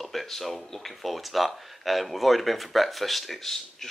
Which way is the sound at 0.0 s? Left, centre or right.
Centre.